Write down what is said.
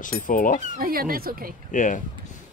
Actually fall off. Oh, yeah, that's okay. Yeah.